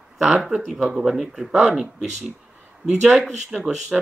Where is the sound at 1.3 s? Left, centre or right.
Centre.